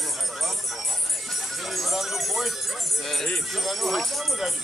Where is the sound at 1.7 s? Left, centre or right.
Centre.